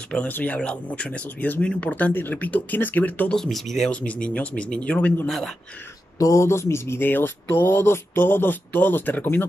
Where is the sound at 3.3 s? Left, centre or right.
Centre.